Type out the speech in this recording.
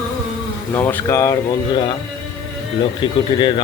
নমস্কার বন্ধুরা, লক্ষ্মী কুটিরের।